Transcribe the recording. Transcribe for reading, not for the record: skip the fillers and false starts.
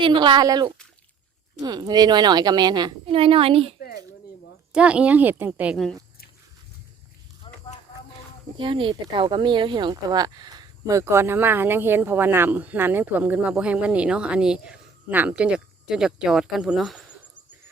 ตีนบักลาแล้วลูก เลยหน่อยหน่อยกับแม่นฮะหน่อยหน่อยนี่ จ้างอีหยังเห็ดแตกๆนั่นน่ะ แถวนี้แต่เก่าก็มีแล้วพี่น้องแต่ว่า เมื่อก่อนทำมายังเห็นเพราะว่าน้ำยังท่วมขึ้นมาบ่แห้งบันนี้เนาะอันนี้น้ำจนอยากจอดกันพุ่นเนาะ